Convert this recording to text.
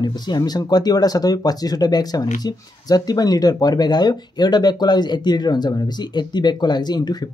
भनेपछि हामीसँग कतिवटा छ त? 25वटा ब्याग छ भनेपछि जति पनि लिटर पर ब्याग आयो, एउटा ब्यागको लागि यति लिटर हुन्छ भनेपछि यति ब्यागको लागि चाहिँ इन्टु।